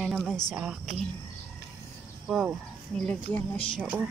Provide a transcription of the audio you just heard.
Na naman sa akin. Wow, nilagyan na siya, oh.